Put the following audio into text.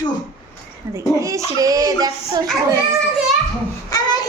ইস রে, দেখছো শুরু হয়ে গেছে।